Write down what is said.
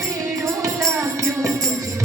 મેળો લાગ્યો.